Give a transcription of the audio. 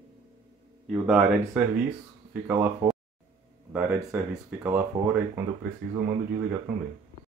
E o da área de serviço fica lá fora. Da área de serviço fica lá fora e quando eu preciso eu mando desligar também.